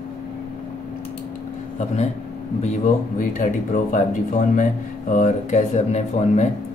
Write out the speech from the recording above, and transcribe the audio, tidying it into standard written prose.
अपने Vivo V30 Pro 5G phone में, और कैसे अपने फ़ोन में।